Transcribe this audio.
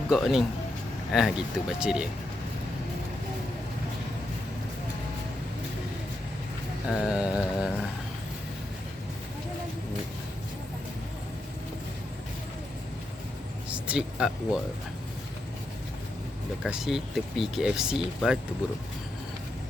Juga ni. Ah, gitu baca dia. Street Art Wall. Lokasi tepi KFC Batu Buruk.